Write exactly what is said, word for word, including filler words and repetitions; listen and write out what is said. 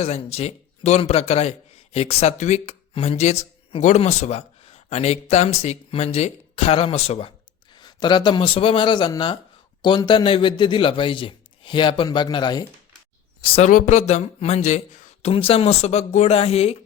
महाराजांचे दोन प्रकार आहे, एक सात्विक म्हणजेच गोड म्हसोबा आणि एक तामसिक म्हणजे खारा म्हसोबा. तर आता म्हसोबा महाराजांना कोणता नैवेद्य दिला पाहिजे हे आपण बघणार आहे. सर्वप्रथम म्हणजे तुमचा म्हसोबा गोड आहे.